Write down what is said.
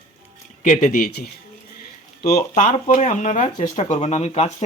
কেটে দিয়েছি। তো তারপরে আপনারা চেষ্টা করবেন, আমি কাছ থেকে।